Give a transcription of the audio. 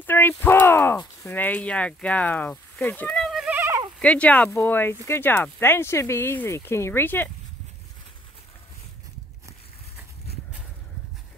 3, pull! There you go. Good job. Over there. Good job, boys. Good job. That should be easy. Can you reach it?